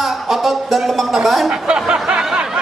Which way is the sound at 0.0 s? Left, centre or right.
Centre.